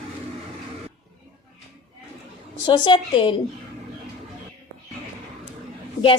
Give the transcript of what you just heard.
সর্ষের তেল। গ্যাস।